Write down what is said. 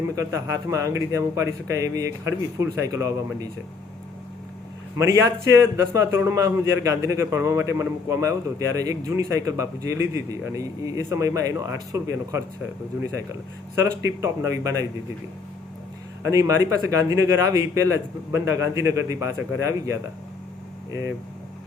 કરતાં હાથમાં આંગળીથી આમ ઉપાડી શકાય એવી એક હળવી ફૂલ સાયકલો આવવા માંડી છે. મને યાદ છે, 10મા ધોરણમાં હું જ્યારે ગાંધીનગર ભણવા માટે મને મૂકવામાં આવ્યો હતો ત્યારે એક જૂની સાયકલ બાપુજીએ લીધી હતી અને એ સમયમાં એનો 800 રૂપિયાનો ખર્ચ થયો હતો. જૂની સાયકલ સરસ ટીપટોપ નવી બનાવી દીધી હતી અને એ મારી પાસે ગાંધીનગર આવી પહેલાં જ બંદા ગાંધીનગરથી પાછા ઘરે આવી ગયા હતા. એ.